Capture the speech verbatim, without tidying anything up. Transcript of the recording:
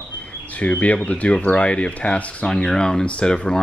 to be able to do a variety of tasks on your own instead of relying